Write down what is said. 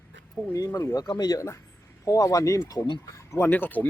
พรุ่งนี้มันเหลือก็ไม่เยอะนะ เพราะว่าวันนี้ถมวันนี้ก็ถม